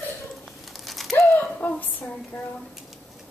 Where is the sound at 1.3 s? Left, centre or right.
Left.